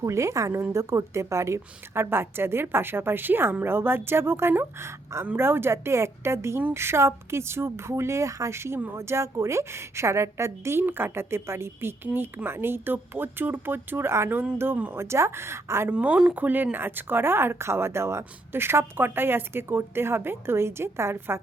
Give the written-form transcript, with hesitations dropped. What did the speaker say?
খুলে আনন্দ করতে পারে। আর বাচ্চাদের পাশাপাশি আমরাও বাদ যাবো কেন? আমরাও যাতে একটা দিন সব কিছু ভুলে হাসি মজা করে সারাটা দিন কাটাতে পারি। পিকনিক মানেই তো প্রচুর প্রচুর আনন্দ, মজা আর মন খুলে নাচ করা আর খাওয়া দাওয়া, তো সব কটাই আজকে করতে হবে। তো এই যে তার ফাঁকে।